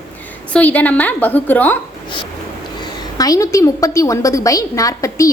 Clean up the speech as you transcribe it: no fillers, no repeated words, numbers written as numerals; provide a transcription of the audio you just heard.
So இதை நம்ம வகுக்கிறோம். 539 பை 48.